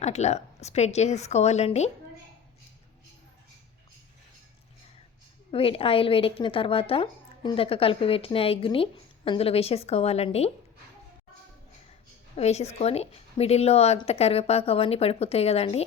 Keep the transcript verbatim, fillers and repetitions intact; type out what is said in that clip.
అట్లా స్ప్రెడ్ చేసేసుకోవాలండి. వేడి ఆయిల్ వేడెక్కిన తర్వాత ఇందాక కలిపి పెట్టిన ఎగ్గుని అందులో వేసేసుకోవాలండి. వేసేసుకొని మిడిల్లో అంత కరివేపాకు అవన్నీ పడిపోతాయి కదండి.